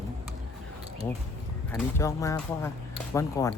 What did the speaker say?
โอ้ อันนี้จองมาเพราะว่าวันก่อน